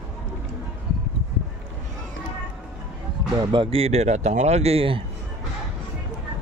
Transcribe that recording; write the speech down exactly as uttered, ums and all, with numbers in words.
Dah bagi dia datang lagi.